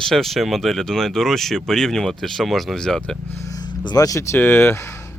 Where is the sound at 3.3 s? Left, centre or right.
Left.